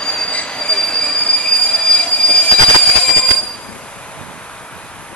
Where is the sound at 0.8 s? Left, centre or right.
Left.